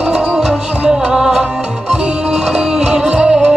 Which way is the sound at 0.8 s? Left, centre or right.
Centre.